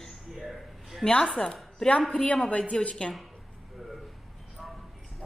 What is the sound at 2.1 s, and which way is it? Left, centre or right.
A woman's voice, left.